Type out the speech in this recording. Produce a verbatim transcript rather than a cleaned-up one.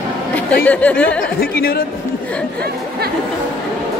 Ay, kinurot.